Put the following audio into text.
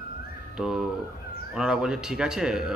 তো ওনারা বলছে ঠিক আছে।